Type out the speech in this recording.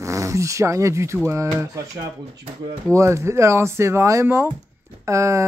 Je sais rien du tout. Hein. Ça tient pour du petit bricolage. Ouais, alors c'est vraiment.